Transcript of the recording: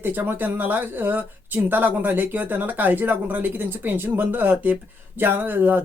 त्याच्यामुळे त्यांना चिंता लागून राहिली किंवा त्यांना काळजी लागून राहिली की त्यांचं पेन्शन बंद, ते ज्या.